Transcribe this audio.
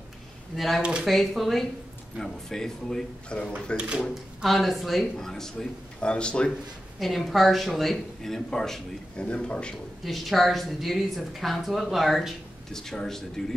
And that I will faithfully, And I will faithfully, That I will faithfully, honestly, honestly, honestly, and impartially and impartially and impartially discharge the duties of council at large discharge the duties